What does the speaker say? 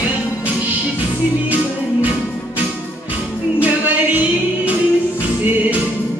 Счастливая, говорили все.